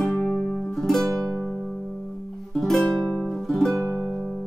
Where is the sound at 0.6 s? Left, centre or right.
Centre.